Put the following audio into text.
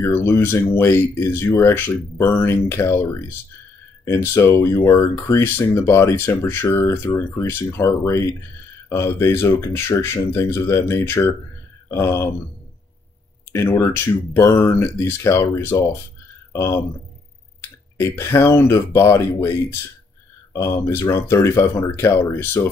You're losing weight is you are actually burning calories. And so you are increasing the body temperature through increasing heart rate, vasoconstriction, things of that nature, in order to burn these calories off. A pound of body weight is around 3,500 calories. So